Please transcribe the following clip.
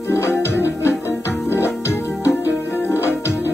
(no speech)